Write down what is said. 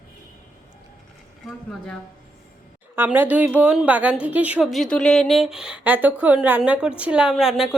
বহুত মজা। আমরা দুই বোন বাগান থেকে সবজি তুলে এনে এতক্ষণ রান্না করছিলাম। রান্না।